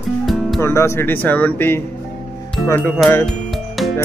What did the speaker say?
Honda City 70 125।